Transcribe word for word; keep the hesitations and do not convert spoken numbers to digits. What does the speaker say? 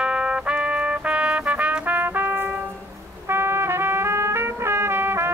(no speech)